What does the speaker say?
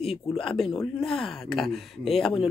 Igulo abe nolaka, abe.